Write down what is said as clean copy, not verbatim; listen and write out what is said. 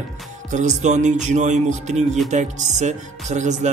Qirg'izistonning jinoiy muhitining yetakchisi qirg'izlar.